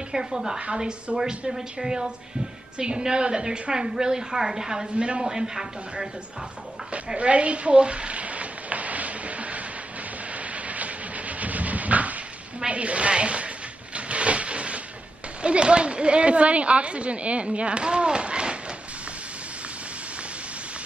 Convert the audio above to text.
Careful about how they source their materials, so you know that they're trying really hard to have as minimal impact on the earth as possible. All right, ready? Pull. You might need a knife. Is it going? It's letting oxygen in, yeah. Oh.